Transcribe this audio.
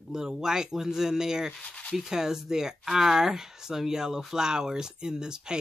little white ones in there because there are some yellow flowers in this